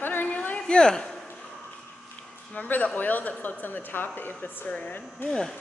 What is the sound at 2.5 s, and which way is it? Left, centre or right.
A woman's voice, left.